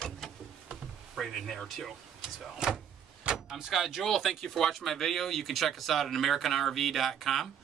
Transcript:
Right in there too. So I'm Scott Jewell. Thank you for watching my video. You can check us out at AmericanRV.com.